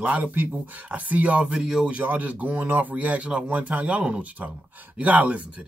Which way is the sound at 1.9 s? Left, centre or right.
Right.